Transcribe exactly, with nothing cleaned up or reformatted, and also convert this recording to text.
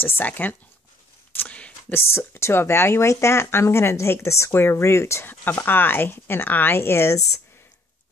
A second. This, to evaluate that, I'm going to take the square root of I, and I is